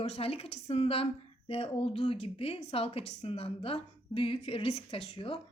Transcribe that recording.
Görsellik açısından olduğu gibi sağlık açısından da büyük risk taşıyor.